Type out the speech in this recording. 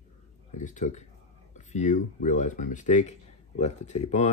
I just took a few, realized my mistake, left the tape on.